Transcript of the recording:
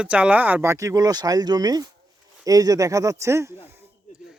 চালা আর বাকিগুলো শাইল জমি। এই যে দেখা যাচ্ছে।